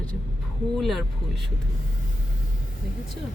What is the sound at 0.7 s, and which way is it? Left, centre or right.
Speech, centre.